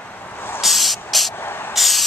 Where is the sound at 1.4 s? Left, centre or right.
Left.